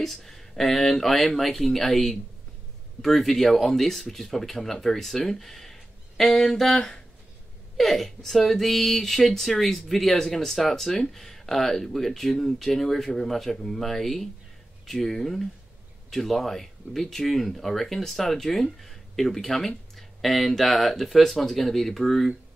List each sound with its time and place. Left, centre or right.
0.0 s speech: centre